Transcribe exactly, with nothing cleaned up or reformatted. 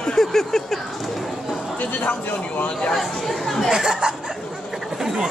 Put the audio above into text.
这支汤只有女王的加持。